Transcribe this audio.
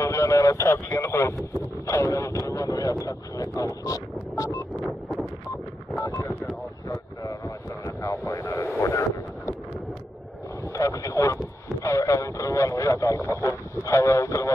09 taxi and hold parallel to the runway at taxiway Alpha. Hold parallel to the runway at Alpha, hold parallel to the